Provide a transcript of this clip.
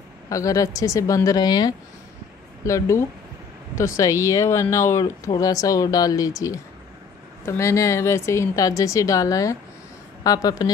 अगर अच्छे से बंध रहे हैं लड्डू तो सही है, वरना और थोड़ा सा और डाल लीजिए। तो मैंने वैसे ही अंदाजे से डाला है, आप अपने।